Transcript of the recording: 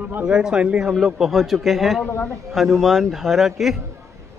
तो guys finally हम लोग पहुंच चुके हैं हनुमान धारा के।